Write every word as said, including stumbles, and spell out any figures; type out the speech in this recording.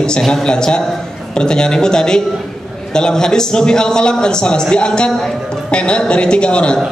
Sehat, lancar. Pertanyaan Ibu tadi, dalam hadis Rufi al-Qalam an salas, diangkat pena dari tiga orang.